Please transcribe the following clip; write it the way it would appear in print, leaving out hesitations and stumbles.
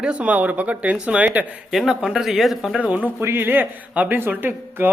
சும்மா ஒரு பக்கம் டென்ஷன் ஆயிட்டு என்ன பண்றது ஏது பண்றது ஒன்றும் புரியலையே அப்படின்னு சொல்லிட்டு.